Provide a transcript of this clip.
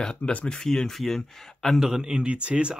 Wir hatten das mit vielen, vielen anderen Indizes.